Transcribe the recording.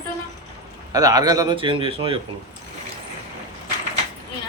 అదే 6 గంటల నుంచి ఏం చేసినావో చెప్పు నువ్వు. నేనా?